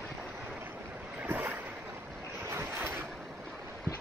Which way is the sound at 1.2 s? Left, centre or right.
Right.